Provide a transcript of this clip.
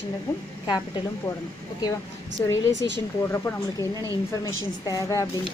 இருக்கும், கேபிட்டலும் போடணும், ஓகேவா? ஸோ ரியலைசேஷன் போடுறப்போ நம்மளுக்கு என்னென்ன இன்ஃபர்மேஷன்ஸ் தேவை அப்படின்னு.